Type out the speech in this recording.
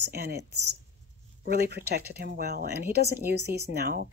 And it's really protected him well. And he doesn't use these now.